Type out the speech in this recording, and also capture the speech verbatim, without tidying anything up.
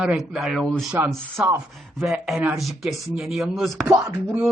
Renklerle oluşan saf ve enerjik geçsin yeni yılınız. Pat vuruyor.